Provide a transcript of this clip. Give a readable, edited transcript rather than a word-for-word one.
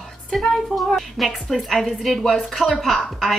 It's to die for. Next place I visited was ColourPop. I